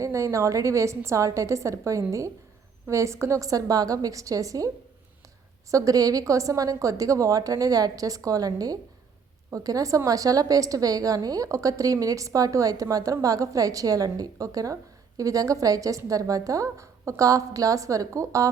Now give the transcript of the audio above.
నేను ఆల్రెడీ వేసిన సాల్ట్ అయితే సరిపోయింది. వేసుకుని ఒకసారి బాగా మిక్స్ చేసి, సో గ్రేవీ కోసం మనం కొద్దిగా వాటర్ అనేది యాడ్ చేసుకోవాలండి. ఓకేనా? సో మసాలా పేస్ట్ వేయగానే ఒక 3 మినిట్స్ పాటు అయితే మాత్రం బాగా ఫ్రై చేయాలండి. ఓకేనా? ఈ విధంగా ఫ్రై చేసిన తర్వాత ఒక హాఫ్ గ్లాస్ వరకు.